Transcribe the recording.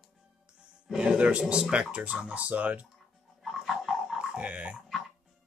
Yeah, there are some specters on this side. Okay.